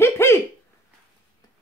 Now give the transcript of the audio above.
Hip, hip.